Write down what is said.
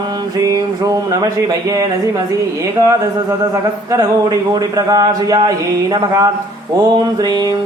ஸ்ரீம் ஷூம் நம சிவயே நசிமசி ஏகாதச சத சகஸ்கர கோடி கோடி பிரகாஷியாயை நமக. ஓம் ஸ்ரீம்.